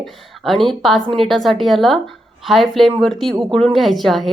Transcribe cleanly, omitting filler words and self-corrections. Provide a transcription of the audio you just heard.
आणि 5 मिनिटासाठी याला हाय फ्लेमवरती उकळून घ्यायचे आहे.